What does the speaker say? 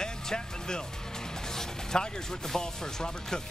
And Chapmanville. Tigers with the ball first. Robert Cook